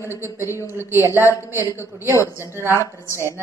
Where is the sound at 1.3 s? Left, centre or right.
Left.